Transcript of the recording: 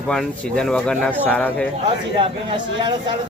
પણ સિઝન વગરના સારા છે. શિયાળો ચાલુ.